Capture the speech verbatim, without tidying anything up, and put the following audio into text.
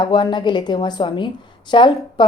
नागोअण्णा गेले तेव्हा स्वामी शाल.